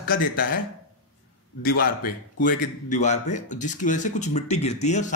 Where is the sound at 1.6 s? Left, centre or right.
Left.